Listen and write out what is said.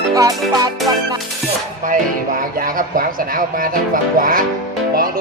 อนุบาลวันนา ไม่วางยาครับขวางสนามออกมาทางฝั่งขวา มองดู